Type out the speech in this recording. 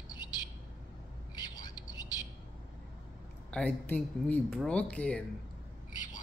I think we broken.